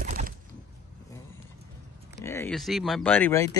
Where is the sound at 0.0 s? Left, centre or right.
Right.